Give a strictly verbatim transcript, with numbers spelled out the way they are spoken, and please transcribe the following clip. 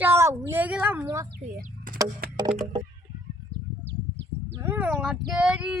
শালা ভুলে গেলাম মদ খেয়ে। হুম, মদ খেয়েছি।